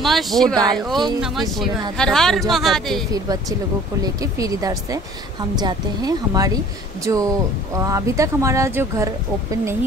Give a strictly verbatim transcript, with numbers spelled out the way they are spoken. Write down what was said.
वो डाल के फिर भोलेनाथ का पूजा करके फिर बच्चे लोगों को लेके फिर इधर से हम जाते हैं। हमारी जो अभी तक हमारा जो घर ओपन नहीं।